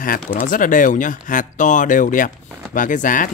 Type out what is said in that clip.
Hạt của nó rất là đều nhá, hạt to đều đẹp. Và cái giá thì